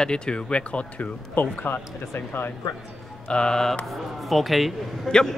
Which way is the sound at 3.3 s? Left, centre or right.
Centre.